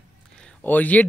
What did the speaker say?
और ये।